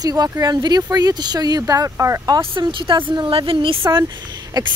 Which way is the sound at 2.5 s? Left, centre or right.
Right.